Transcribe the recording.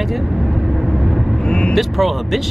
Nigga. This prohibition.